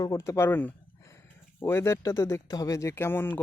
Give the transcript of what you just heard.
করতে পারবেন না। ওয়েদারটা তো দেখতে হবে যে কেমন।